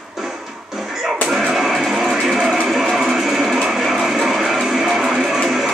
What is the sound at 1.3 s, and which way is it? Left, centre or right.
Music, centre.